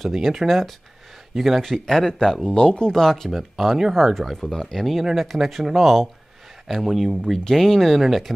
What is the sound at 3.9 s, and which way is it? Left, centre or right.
Speech, centre.